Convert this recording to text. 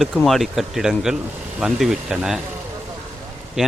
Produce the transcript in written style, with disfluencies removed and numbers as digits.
அடுக்குமாடி கட்டிடங்கள் வந்துவிட்டன.